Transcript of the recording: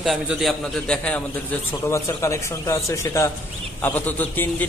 আমি যদি আপনাদের দেখাই, আমাদের যে ছোট বাচ্চার কালেকশনটা আছে সেটা আপাতত 3 দিন।